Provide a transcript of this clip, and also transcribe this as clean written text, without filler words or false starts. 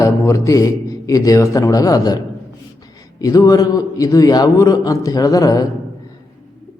ಮೂರ್ತಿ ಈ ದೇವಸ್ಥಾನ ಒಳಗ ಅದ. ಇದುವರೆಗೂ ಇದು ಯಾವ ಊರು ಅಂತ ಹೇಳಿದ್ರೆ.